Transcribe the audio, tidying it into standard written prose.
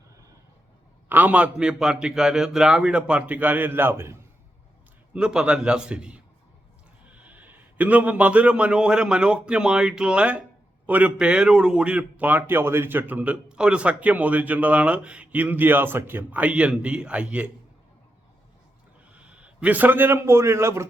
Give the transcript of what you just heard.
ആം ആദ്മി പാർട്ടിക്കാർ, ദ്രാവിഡ പാർട്ടിക്കാർ എല്ലാവരും. ഇന്നിപ്പോൾ അതല്ല സ്ഥിതി. ഇന്നിപ്പോൾ മധുര മനോഹര മനോജ്ഞമായിട്ടുള്ള ഒരു പേരോടുകൂടി ഒരു പാർട്ടി അവതരിച്ചിട്ടുണ്ട്, ഒരു സഖ്യം അവതരിച്ചിട്ടുണ്ട്. അതാണ് ഇന്ത്യ സഖ്യം, INDIA. വിസർജനം പോലെയുള്ള